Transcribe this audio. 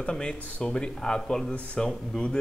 Exatamente sobre a atualização do